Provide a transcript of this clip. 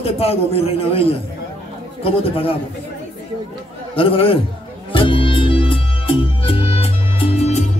Te pago, mi reina bella? ¿Cómo te pagamos? Dale para ver.